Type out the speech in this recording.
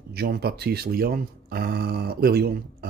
Jean-Baptiste Lilion.